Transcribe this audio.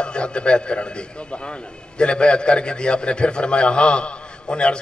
دے ہتھ تے بیعت کرݨ دی۔ سبحان اللہ۔ جلے بیعت کر گھدی، آپ نے پھر فرمایا، ہاں۔ انہیں عرض